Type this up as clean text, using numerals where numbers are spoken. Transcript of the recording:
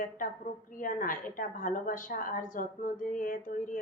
একটা প্রক্রিয়া না, এটা ভালোবাসা আর যত্ন দিয়ে তৈরি।